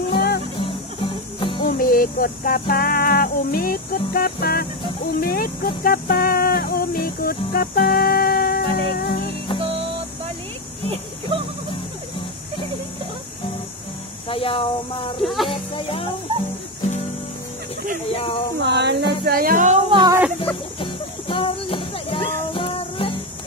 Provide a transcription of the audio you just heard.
Umikot ka pa, umikot ka pa, umikot ka pa, umikot ka pa. Balik, ikot, balik, ikot. Sayaw, Marlet, sayaw. Sayaw, Marlet, sayaw, Marlet. Marlet, sayaw, Marlet.